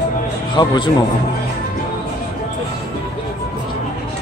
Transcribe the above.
가보지 뭐.